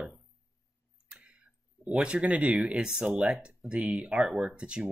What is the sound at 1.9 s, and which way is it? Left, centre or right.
Speech, centre.